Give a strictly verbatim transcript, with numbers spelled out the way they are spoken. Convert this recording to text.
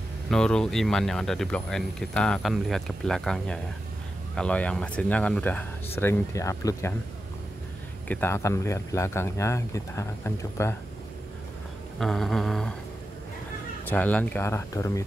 Nurul Iman yang ada di Blok N. Kita akan melihat ke belakangnya ya. Kalau yang masjidnya kan udah sering diupload kan. Kita akan melihat belakangnya, kita akan coba uh, jalan ke arah dormitory.